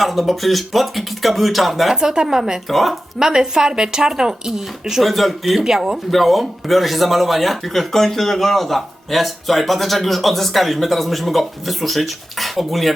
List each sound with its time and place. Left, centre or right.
0.0 s speech: centre
2.0 s speech: centre
2.6 s speech: centre
3.2 s speech: centre
5.0 s speech: centre
5.6 s speech: centre
6.1 s speech: centre